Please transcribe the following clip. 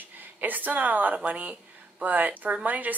It's still not a lot of money, but for money just